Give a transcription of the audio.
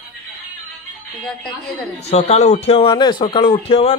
ଗାଡ଼ିଟା କିଏ ଦେଲେ? ସକାଳୁ ଉଠିବ ମାନେ।